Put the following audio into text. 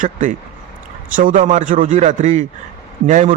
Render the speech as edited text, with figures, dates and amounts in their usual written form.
शकते. 14 मार्च रोजी रात्री न्यायमूर्ती.